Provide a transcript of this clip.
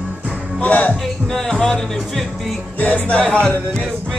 Yeah. Ain't nothing harder than 50. Yeah, it's nothing harder than this.